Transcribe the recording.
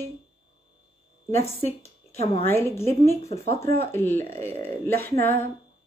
نفسك كمعالج لابنك في الفترة اللي إحنا.